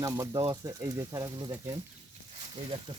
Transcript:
Number দেওয়া আছে। এই যে চারাগুলো দেখেন, এই যে একটা।